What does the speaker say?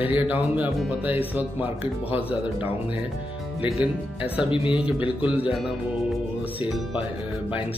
बहरिया town में आपको पता है इस वक्त मार्केट बहुत ज़्यादा डाउन है, लेकिन ऐसा भी नहीं है कि बिल्कुल जो है ना वो सेल बाइंग।